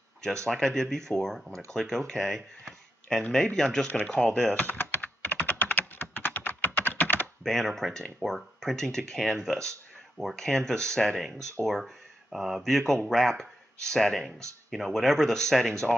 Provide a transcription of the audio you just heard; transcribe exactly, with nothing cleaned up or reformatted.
just like I did before. I'm gonna click okay. And maybe I'm just gonna call this banner printing, or printing to canvas, or canvas settings, or uh, vehicle wrap settings, you know, whatever the settings are.